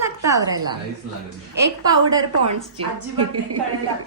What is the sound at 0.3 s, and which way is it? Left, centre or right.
Speech, centre.